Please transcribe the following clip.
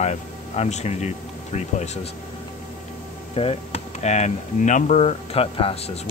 I'm just going to do 3 places. Okay, and number cut passes.